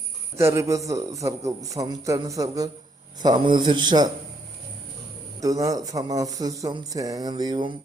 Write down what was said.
അറിയിപ്പ്. സർക്കാർ, സംസ്ഥാന സർക്കാർ സാമൂഹ്യ സുരക്ഷ സമാശ്വാസം സേവന.